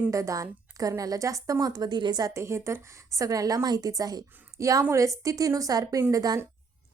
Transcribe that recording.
पिंडदान करण्याला जास्त महत्त्व दिले जाते, हे तर सगळ्यांना माहितीच आहे. यामुळेच तिथीनुसार पिंडदान.